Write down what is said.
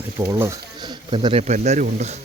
ഇപ്പോൾ ഉള്ളത്. ഇപ്പോൾ എന്തായാലും ഇപ്പോൾ എല്ലാവരും ഉണ്ട്.